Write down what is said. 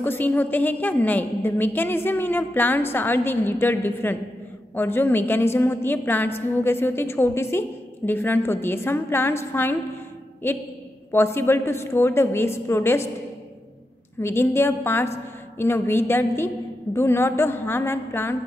को सीन होते हैं क्या? नहीं। The mechanism in a plants are the little different. और जो मैकेनिज्म होती है प्लांट्स की वो कैसी होती है? छोटी सी डिफरेंट होती है। Some plants find it possible to store the waste produced within their parts in a way that they do not harm and plant.